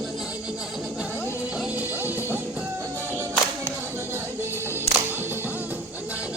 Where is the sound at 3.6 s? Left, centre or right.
Right.